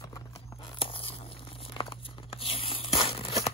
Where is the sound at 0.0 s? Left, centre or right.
Centre.